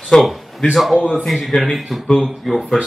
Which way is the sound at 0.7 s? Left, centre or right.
Centre.